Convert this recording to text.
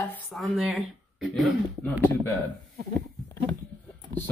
F's on there. Yep, not too bad.